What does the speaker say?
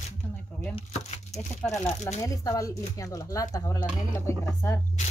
Eso no hay problema. Este es para la Nelly estaba limpiando las latas. Ahora la Nelly la va a engrasar.